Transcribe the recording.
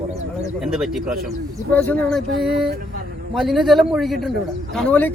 എന്ത് പറ്റി ഇപ്രാവശ്യം? ഈ പ്രാവശ്യം എന്ന് പറഞ്ഞാൽ ഇപ്പോൾ ഈ മലിനജലം ഒഴുകിയിട്ടുണ്ട് ഇവിടെ. കനോലി.